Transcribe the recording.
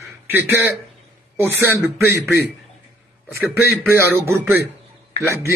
Qui était au sein du PIP. Parce que PIP a regroupé la Guinée.